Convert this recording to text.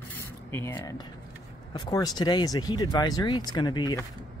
And of course, today is a heat advisory. It's going to be a